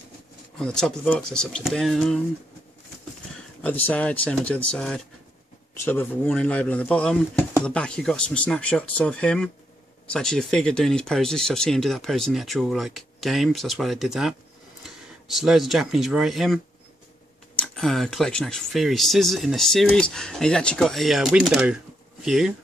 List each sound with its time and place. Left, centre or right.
0.6 s speech: centre
3.6 s speech: centre